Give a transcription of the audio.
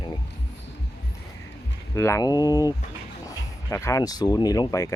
หลัง อาคารศูนย์นี่ลงไป